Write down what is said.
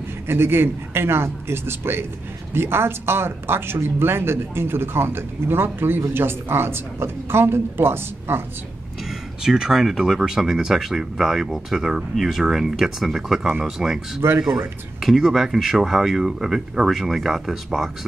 And again, an ad is displayed. The ads are actually blended into the content. We do not deliver just ads, but content plus ads. So you're trying to deliver something that's actually valuable to the user and gets them to click on those links. Very correct. Can you go back and show how you originally got this box?